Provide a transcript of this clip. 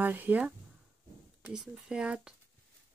Mal hier, diesem Pferd.